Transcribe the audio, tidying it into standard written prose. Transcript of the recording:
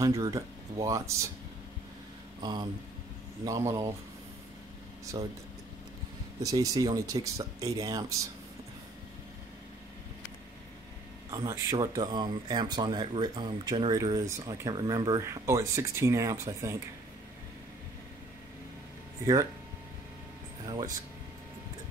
100 watts nominal. So this AC only takes 8 amps. I'm not sure what the amps on that generator is. I can't remember. Oh, it's 16 amps, I think. You hear it? Now it's